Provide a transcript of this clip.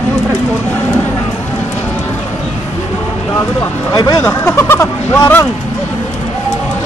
Gago to ah. Ay ba yun ah? Warang!